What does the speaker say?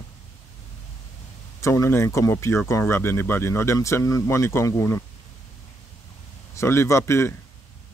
So unu neva come up here come rob anybody. No, dem send money come gi unu. So live happy.